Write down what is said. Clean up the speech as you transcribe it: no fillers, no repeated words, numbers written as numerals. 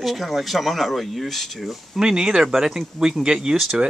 It's kind of like something I'm not really used to. Me neither, but I think we can get used to it.